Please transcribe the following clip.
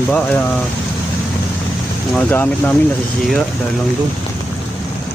Ba, kaya mga gamit namin nasisira dahil lang doon.